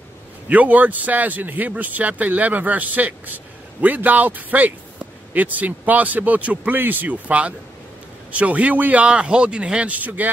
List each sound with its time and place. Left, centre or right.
0.5 s speech: right
7.1 s speech: right
9.0 s speech: right